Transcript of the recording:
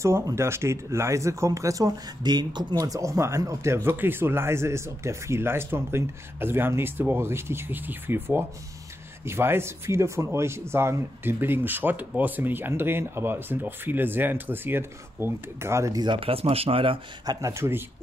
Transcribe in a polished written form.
Und da steht leise Kompressor. Den gucken wir uns auch mal an, ob der wirklich so leise ist, ob der viel Leistung bringt. Also wir haben nächste Woche richtig, richtig viel vor. Ich weiß, viele von euch sagen, den billigen Schrott brauchst du mir nicht andrehen, aber es sind auch viele sehr interessiert und gerade dieser Plasmaschneider hat natürlich